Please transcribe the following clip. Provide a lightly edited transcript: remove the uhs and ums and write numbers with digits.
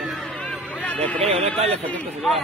Del pequeño Gabriel Calle, Perfecto.